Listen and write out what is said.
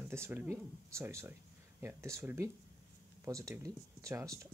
This will be, this will be positively charged.